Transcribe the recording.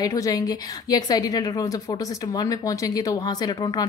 हो जाएंगे। ये एक्साइटेड इलेक्ट्रॉन जब फोटो सिस्टम 1 में पहुंचेंगे तो वहां से इलेक्ट्रॉन।